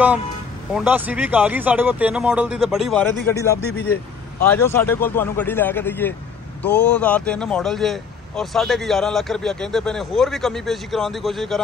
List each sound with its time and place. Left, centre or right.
0.7 s speech: centre
3.7 s speech: left
4.5 s speech: centre